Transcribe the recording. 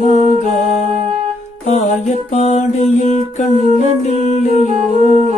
ஆயர்பாடியில் கண்ணனில்லையோ.